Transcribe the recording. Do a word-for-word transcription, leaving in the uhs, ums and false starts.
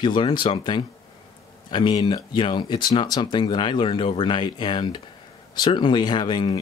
You learned something. I mean, you know, it's not something that I learned overnight, and certainly having